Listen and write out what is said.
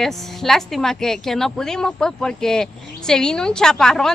Es lástima que no pudimos, pues, porque se vino un chaparrón.